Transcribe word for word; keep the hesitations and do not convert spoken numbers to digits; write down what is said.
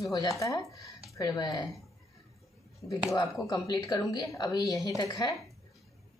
हो जाता है, फिर मैं वीडियो आपको कंप्लीट करूँगी। अभी यहीं तक है।